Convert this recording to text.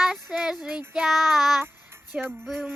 Наше життя, щоб.